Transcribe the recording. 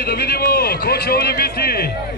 Da vidimo ko će ovdje biti.